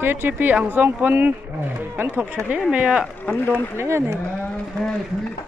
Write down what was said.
KTP ang zawng pawn an thawk tha hle mai a, an lawm hle a ni.